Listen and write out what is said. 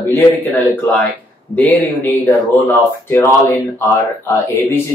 Biliary canaliculi, there you need a role of pteroylene or ABC